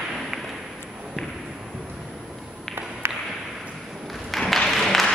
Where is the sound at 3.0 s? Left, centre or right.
Right.